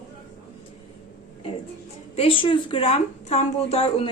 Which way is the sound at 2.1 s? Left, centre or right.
Left.